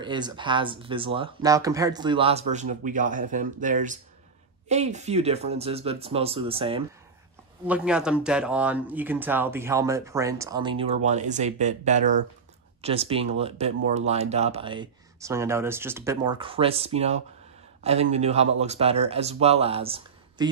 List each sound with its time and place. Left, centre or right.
0.0 s speech: centre
7.6 s a man's voice: centre